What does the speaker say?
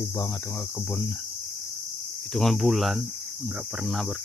Lubang atau nggak kebun hitungan bulan nggak pernah.